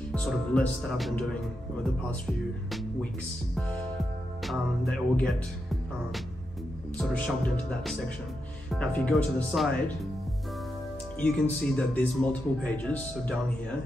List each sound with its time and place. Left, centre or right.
0.1 s speech: centre
2.7 s music: centre
3.5 s speech: centre
4.9 s speech: centre
7.0 s speech: centre
11.1 s speech: centre